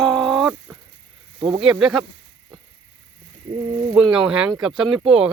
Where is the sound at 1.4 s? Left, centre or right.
Centre.